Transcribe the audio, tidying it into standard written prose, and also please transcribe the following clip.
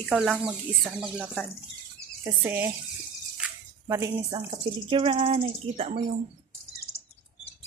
Ikaw lang mag-isa maglakad. Kasi malinis ang kapiligiran, nakikita mo yung